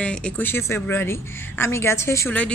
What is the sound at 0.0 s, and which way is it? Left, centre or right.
Speech, centre.